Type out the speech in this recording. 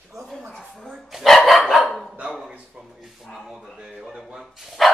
The girlfriend wants a Ford? Yeah, that one is from my mother. The other one.